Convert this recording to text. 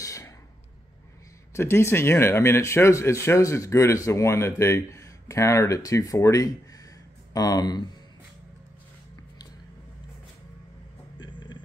It's a decent unit. I mean, it shows as good as the one that they countered at 240.